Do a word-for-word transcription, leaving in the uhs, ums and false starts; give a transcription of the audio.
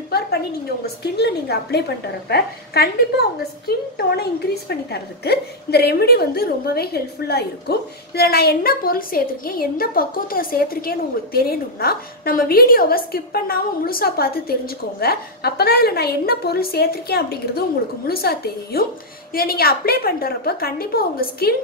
Prepare பண்ணி நீங்கள் உங்கள் ஸ்கின்ல நீங்கள் அப்ளை பண்ணுறப்ப கண்டிப்பாக உங்கள் ஸ்கின் டோனை இன்க்ரீஸ் பண்ணி தரதுக்கு இந்த ரெமெடி வந்து ரொம்பவே ஹெல்ப்ஃபுல்லாக இருக்கும். இதில் நான் என்ன பொருள் சேர்த்துருக்கேன், எந்த பக்குவத்தை சேர்த்துருக்கேன்னு உங்களுக்கு தெரியணும்னா நம்ம வீடியோவை ஸ்கிப் பண்ணாமல் முழுசாக பார்த்து தெரிஞ்சுக்கோங்க. அப்போ தான் இதில் நான் என்ன பொருள் சேர்த்துருக்கேன் அப்படிங்கிறது உங்களுக்கு முழுசாக தெரியும். இதை நீங்கள் அப்ளை பண்ணுறப்ப கண்டிப்பாக உங்கள் ஸ்கின்